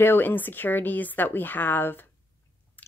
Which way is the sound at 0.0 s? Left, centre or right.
Left.